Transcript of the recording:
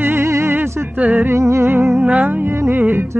ስጠሪኝና የኔ።